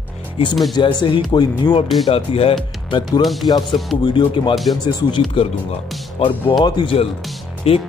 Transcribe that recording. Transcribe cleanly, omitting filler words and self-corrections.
इसमें जैसे ही कोई न्यू अपडेट आती है मैं तुरंत ही आप सबको वीडियो के माध्यम से सूचित कर दूंगा। और बहुत ही जल्द एक